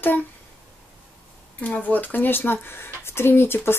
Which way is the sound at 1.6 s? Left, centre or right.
Left.